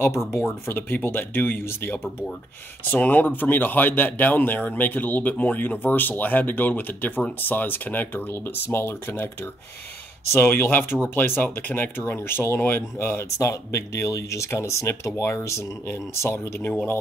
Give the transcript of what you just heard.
upper board for the people that do use the upper board. So in order for me to hide that down there and make it a little bit more universal, I had to go with a different size connector, a little bit smaller connector. So you'll have to replace out the connector on your solenoid. It's not a big deal. You just kind of snip the wires and solder the new one on.